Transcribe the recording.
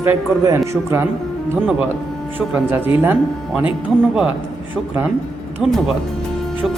করবেন। শুক্রান, ধন্যবাদ। শুক্রান জাজিলান, অনেক ধন্যবাদ। শুক্রান, ধন্যবাদ।